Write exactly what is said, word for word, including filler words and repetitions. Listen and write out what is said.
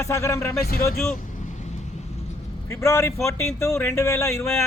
సాగరం రమేష్. ఈరోజు February fourteenth రెండు వేల ఇరవై.